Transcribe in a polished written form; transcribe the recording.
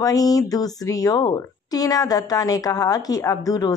वहीं दूसरी ओर टीना दत्ता ने कहा कि अब्दू।